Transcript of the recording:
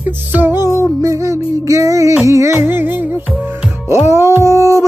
So many games. Oh,